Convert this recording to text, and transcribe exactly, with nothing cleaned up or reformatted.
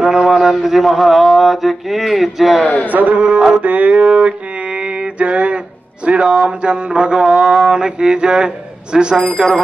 प्रणवानंद जी महाराज की जय, सदगुरु देव की जय, श्री रामचंद्र भगवान की जय, श्री शंकर।